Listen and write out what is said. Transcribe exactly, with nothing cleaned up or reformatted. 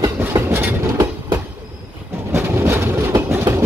(no speech)